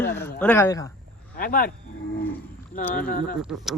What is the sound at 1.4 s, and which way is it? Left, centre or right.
Speech, left.